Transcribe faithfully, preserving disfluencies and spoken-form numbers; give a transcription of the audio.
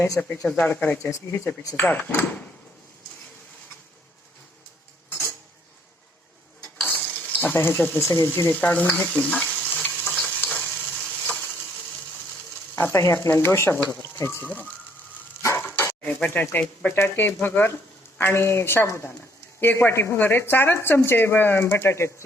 ह्याच्यापेक्षा जाड करायची असली ह्याच्यापेक्षा जाड. आता ह्याच्यातले सगळे जिरे काढून घेते मी. आता हे आपल्याला डोशाबरोबर खायचे बरं. हे बटाटे बटाटे भगर आणि साबुदाणा. एक वाटी भगर आहे, चारच चमचे बटाटे.